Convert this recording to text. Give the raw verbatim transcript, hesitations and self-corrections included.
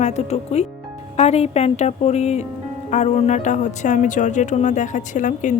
এতটুকুই। আর এই প্যান্টটা পরি আর ওড়নাটা হচ্ছে আমি জর্জেট ওড়না দেখাচ্ছিলাম, কিন্তু।